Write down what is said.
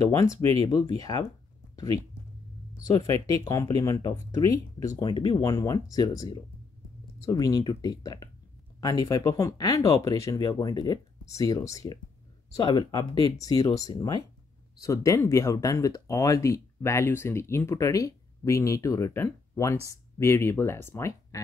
The ones variable we have 3. So if I take complement of 3, it is going to be 1100. So we need to take that. And if I perform AND operation, we are going to get zeros here. So I will update zeros in my. So then we have done with all the values in the input array. We need to return ones variable as my.